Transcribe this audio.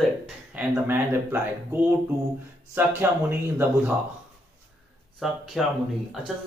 It? And the man replied, go to Sakyamuni the Buddha. Sakyamuni. अच्छा।